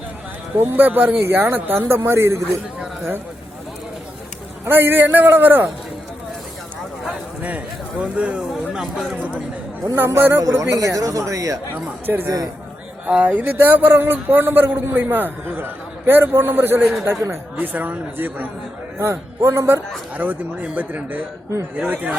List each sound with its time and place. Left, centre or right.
0.5 s a man's voice: right
4.6 s a man's voice: right
7.4 s speech: right
8.7 s speech: centre
10.2 s speech: right
10.6 s speech: right
11.7 s a man's voice: right
13.1 s a man's voice: centre
17.0 s speech: right
17.6 s a man's voice: right
18.9 s a man's voice: right